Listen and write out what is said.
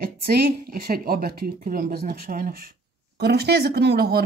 Egy C és egy A betű különböznek sajnos. Akkor most nézzük a 0.